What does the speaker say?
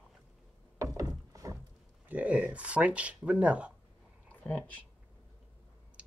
Yeah, French vanilla. French.